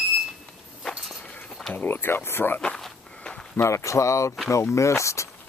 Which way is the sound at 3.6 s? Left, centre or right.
Left.